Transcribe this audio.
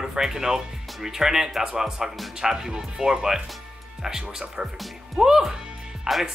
To Frank and Oak and return it. That's why I was talking to the chat people before, but it actually works out perfectly. Woo! I'm